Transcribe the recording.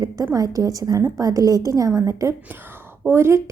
എടുത്ത് മാറ്റി വെച്ചതാണ്. അപ്പോൾ അതിലേക്ക് ഞാൻ വന്നിട്ട് ഒരു